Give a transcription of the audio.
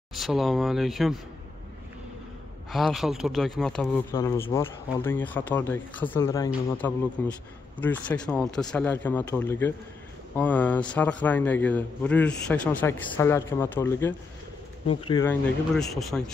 Assalomu alaykum. Har xil turdagi motobloklarimiz bor. Oldingi qatordagi qizil rangli motoblokimiz 186 solyarka motorligi, sariq rangdagi 188 solyarka motorligi, мокрый rangdagi 192.